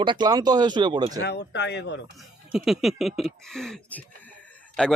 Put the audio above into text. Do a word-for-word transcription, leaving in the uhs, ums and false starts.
ওটা ক্লান্ত হয়ে শুয়ে পড়েছে। হ্যাঁ, ওটা আগে করো। একবার।